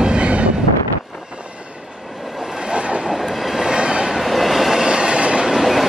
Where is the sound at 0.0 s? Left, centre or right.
Right.